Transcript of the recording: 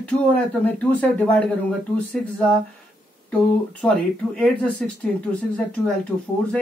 2 हो रहा है तो मैं 2 से डिवाइड करूंगा, 2 6 2, सॉरी 2 8 16, 2 6 12, 2 4।